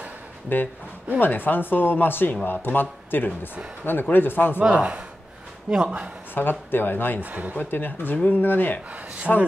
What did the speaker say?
で、今ね、酸素マシンは止まってるんですよ。なんでこれ以上酸素は 2本下がってはないんですけど、こうやってね、自分がね、酸